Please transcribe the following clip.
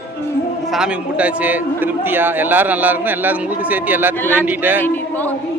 சாமி கும்பிட்டாச்சு, திருப்தியா. எல்லாரும் நல்லா இருக்கணும். எல்லாரும் உங்களுக்கு சேர்த்து எல்லாத்துக்கும் வேண்டிட்டேன். வேண்டியிருக்கோம்.